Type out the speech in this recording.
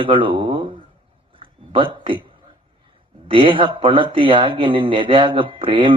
ಗಳು ಬತ್ತಿ ದೇಹ ಪಣತಿಯಾಗಿ ನಿನ್ನೆದೆಯಾಗ ಪ್ರೇಮ.